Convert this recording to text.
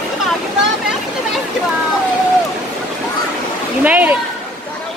You love basketball. You made it.